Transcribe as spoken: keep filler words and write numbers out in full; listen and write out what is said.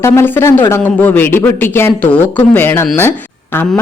മത്സരം തുടങ്ങുമ്പോൾ വെടിപൊട്ടിക്കാൻ തോക്കും വേണമെന്ന് അമ്മ.